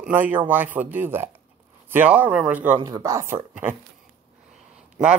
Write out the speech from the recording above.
Know your wife would do that. See, all I remember is going to the bathroom. Now,